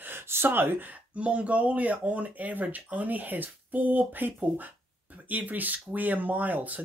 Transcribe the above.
So Mongolia on average only has 4 people every square mile. So